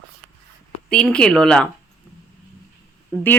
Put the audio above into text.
3 किलोला 1.5.